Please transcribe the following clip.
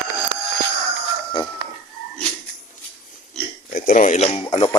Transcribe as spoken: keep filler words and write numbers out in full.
Ah. Ito na, ilang ano pa.